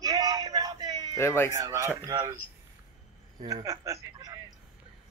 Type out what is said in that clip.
Yay, Robin! They're like Yeah, Robin got his. Yeah.